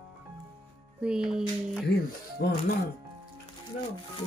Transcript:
Wih. Green. Oh no. No.